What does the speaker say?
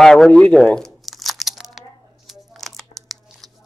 What are you doing?